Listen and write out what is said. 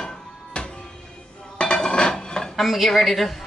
I'm gonna get ready to